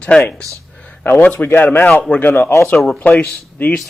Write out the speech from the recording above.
tanks. Now once we got them out, we're going to also replace these